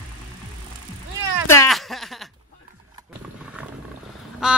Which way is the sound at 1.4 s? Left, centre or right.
Centre.